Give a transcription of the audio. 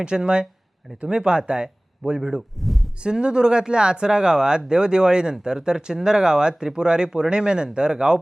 चिन्मय आणि तुम्ही पाहताय बोलभिडू. सिंधुदुर्गातल्या आचरा गावात देवदिवाळीनंतर तर चिंदर गावात त्रिपुरारी पौर्णिमेनंतर गाव.